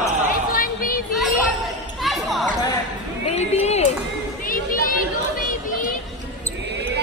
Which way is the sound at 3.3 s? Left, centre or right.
Left.